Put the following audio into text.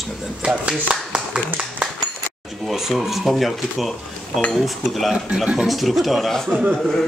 Na ten temat. Tak jest. Głosu. Wspomniał tylko o ołówku dla konstruktora.